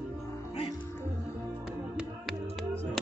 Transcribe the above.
All right. So.